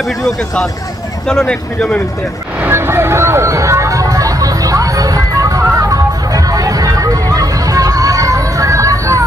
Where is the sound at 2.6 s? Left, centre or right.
Right.